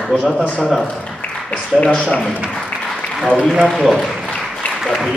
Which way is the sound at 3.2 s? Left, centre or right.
Centre.